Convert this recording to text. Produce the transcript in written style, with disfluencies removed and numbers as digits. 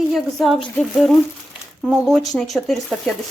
Як завжди, беру молочний 450.